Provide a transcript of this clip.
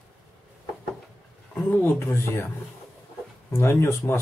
Ну вот, друзья, нанес масло.